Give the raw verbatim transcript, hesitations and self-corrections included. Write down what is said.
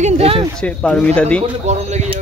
এটা হচ্ছে পারমিতা দি।